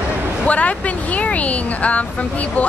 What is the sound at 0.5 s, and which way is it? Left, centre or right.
Speech, left.